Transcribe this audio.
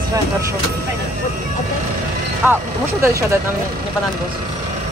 Хорошо. А, можно еще дать? Нам не понадобилось.